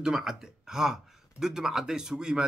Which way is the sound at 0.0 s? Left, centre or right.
Centre.